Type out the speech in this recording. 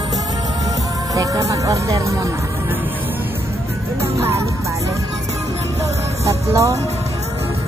Teka, mag-order muna ako ng ilang balot bale? Tatlo.